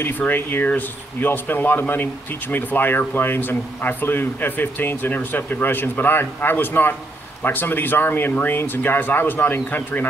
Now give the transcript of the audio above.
For 8 years. You all spent a lot of money teaching me to fly airplanes, and I flew F-15s and intercepted Russians, but I was not, like some of these Army and Marines and guys, I was not in country and